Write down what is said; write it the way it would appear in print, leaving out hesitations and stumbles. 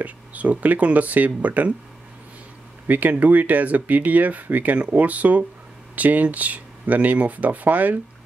So click on the save button. We can do it as a PDF. We can also change the name of the file.